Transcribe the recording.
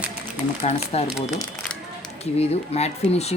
ನಿಮಗೆ ಕಾಣಿಸ್ತಾ ಇರ್ಬೋದು. ಕಿವಿದು ಮ್ಯಾಟ್ ಫಿನಿಶಿಂಗ್.